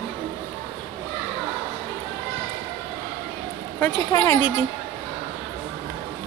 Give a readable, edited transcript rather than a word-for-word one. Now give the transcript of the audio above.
快去看看弟弟。